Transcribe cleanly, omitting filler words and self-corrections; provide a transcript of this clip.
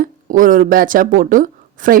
ஒரு ஒரு பேட்சாக போட்டு ஃப்ரை.